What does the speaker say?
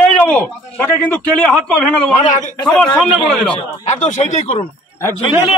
যাবো তাকে কিন্তু কেলিয়ে হাত পা ভেঙে দেবো, সবার সামনে বলে দিলাম। একদম সেইটাই করুন। কেলিয়ে।